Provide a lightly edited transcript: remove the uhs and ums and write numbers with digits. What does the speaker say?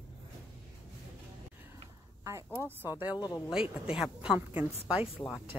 I also, they're a little late, but they have pumpkin spice latte.